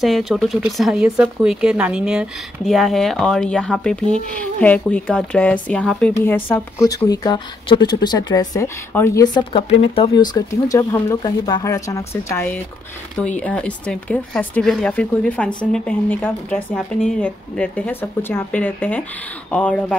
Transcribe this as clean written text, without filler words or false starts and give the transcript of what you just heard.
है छोटू छोटू सा, ये सब कुही के नानी ने दिया है। और यहाँ पे भी है कुही का ड्रेस, यहाँ पे भी है सब कुछ कुही का छोटू छोटू सा ड्रेस है। और ये सब कपड़े मैं तब यूज़ करती हूँ जब हम लोग कहीं बाहर अचानक से जाए, तो इस टाइप के फेस्टिवल या फिर कोई भी फंक्शन में पहनने का ड्रेस यहाँ पे नहीं रहते हैं, सब कुछ यहाँ पे रहते हैं। और।